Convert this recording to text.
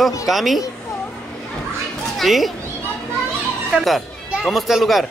¿Cami? ¿Sí? ¿Cómo está el lugar?